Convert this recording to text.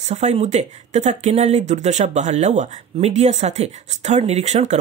સફાઈ મુદ્દે તથા કેનાલની દુર્દશા બહાર લાવવા મીડિયા સાથે સ્થળ નિરીક્ષણ.